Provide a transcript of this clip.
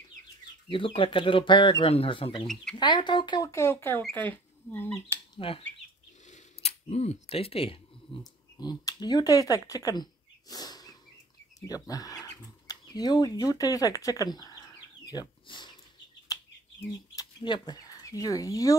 You look like a little peregrine or something. Okay. Yeah. Tasty. You taste like chicken. Yep. You taste like chicken. Yep. Yep. You.